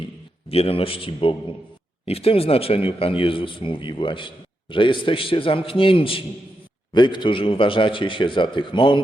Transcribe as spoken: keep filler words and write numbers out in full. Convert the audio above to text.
wierności Bogu. I w tym znaczeniu Pan Jezus mówi właśnie, że jesteście zamknięci. Wy, którzy uważacie się za tych mądrych,